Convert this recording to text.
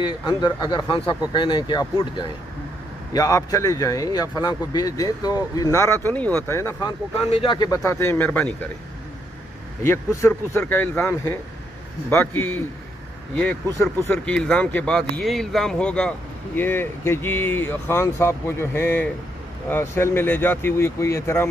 अंदर अगर खान साहब को कहना है कि आप उठ जाएं या आप चले जाएं या फलां को भेज दें, तो नारा तो नहीं होता है ना, खान को कान में जाके बताते हैं मेहरबानी करें। ये कुसर पुसर का इल्ज़ाम है। बाकी ये कुसर पुसर के इल्ज़ाम के बाद ये इल्ज़ाम होगा ये कि जी खान साहब को जो है सेल में ले जाती हुई कोई एहतराम।